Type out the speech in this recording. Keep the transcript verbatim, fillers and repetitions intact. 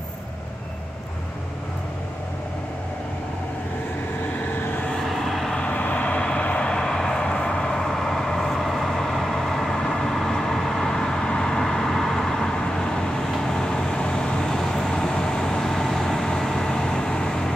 (no speech)